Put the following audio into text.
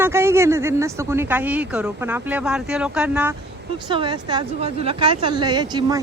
काही घेणं देणं नसतं, कुणी काहीही करू, पण आपल्या भारतीय लोकांना खूप सवय असते आजूबाजूला काय चाललंय याची.